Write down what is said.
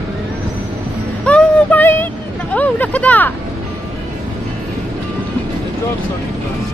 Oh, wait! Oh, look at that! It drops on you fast.